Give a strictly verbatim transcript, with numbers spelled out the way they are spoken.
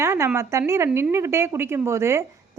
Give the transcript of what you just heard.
நம்ம தண்ணீரை நின்றுக்கிட்டே குடிக்கும்போது.